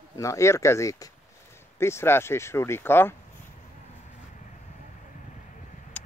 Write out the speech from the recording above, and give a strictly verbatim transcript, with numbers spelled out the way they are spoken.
Na, érkezik Pisztrás és Rudika.